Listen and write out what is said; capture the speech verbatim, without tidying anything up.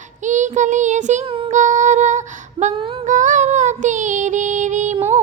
ಈ ಕಲೆಯ ಸಿಂಗಾರ ಬಂಗಾರ ತೇರೇರಿ.